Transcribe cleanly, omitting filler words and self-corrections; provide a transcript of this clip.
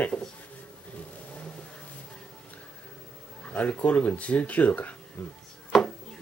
アルコール分19度か。うん。